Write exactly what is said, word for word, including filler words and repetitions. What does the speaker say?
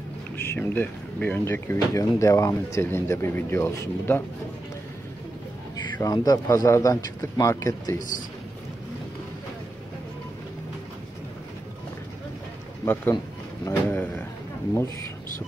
Şimdi bir önceki videonun devamı niteliğinde bir video olsun bu da. Şu anda pazardan çıktık, marketteyiz. Bakın e, muz.